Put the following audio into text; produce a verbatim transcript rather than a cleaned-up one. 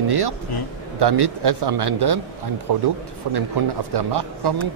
Mhm. Damit es am Ende ein Produkt von dem Kunden auf den Markt kommen.